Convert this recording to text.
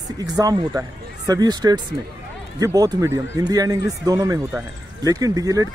Exam होता है सभी स्टेट्स में, ये both medium Hindi and English दोनों में होता है। लेकिन डीएलएड।